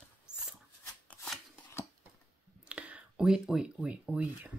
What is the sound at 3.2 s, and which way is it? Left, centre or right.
Speech, centre.